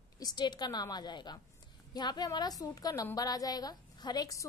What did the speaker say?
State का नाम आ जाएगा। यहाँ पे हमारा सूट का नंबर आ जाएगा। हर एक।